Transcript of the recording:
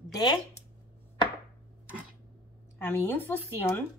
A mi infusión.